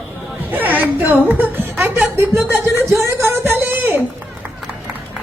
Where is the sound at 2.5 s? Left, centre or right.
Right.